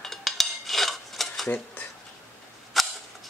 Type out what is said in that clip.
Fit.